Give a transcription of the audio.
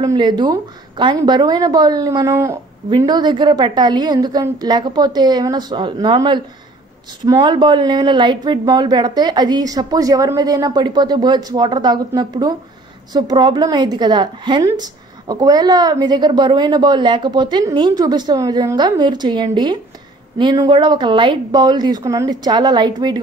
లేదు. కానీ బరువైన బౌల్ని మనం విండో దగ్గర పెట్టాలి, ఎందుకంటే లేకపోతే ఏమైనా normal small bowl ఏమైనా light weight bowl పెడితే అది సపోజ్ ఎవరి మీదైనా పడిపోతే బర్డ్స్ వాటర్ తాగుతున్నప్పుడు సో ప్రాబ్లం అయింది కదా. హెన్స్ ఒకవేళ మీ దగ్గర బరువైన బౌల్ లేకపోతే నేను చూపిస్తున్న విధంగా మీరు చేయండి. నేను కూడా ఒక లైట్ బౌల్ తీసుకున్నాను, ఇది చాలా లైట్ వెయిట్.